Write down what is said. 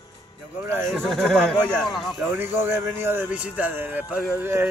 No cobra, es un chupapolla. Lo único que he venido de visita del espacio.